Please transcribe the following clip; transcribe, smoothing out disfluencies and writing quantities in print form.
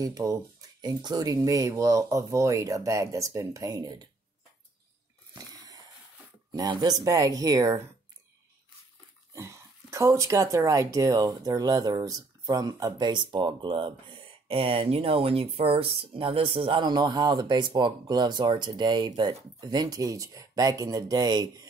People, including me, will avoid a bag that's been painted. Now this bag here, Coach got their idea, their leathers, from a baseball glove. And you know, when you first, now this is, I don't know how the baseball gloves are today, but vintage back in the day,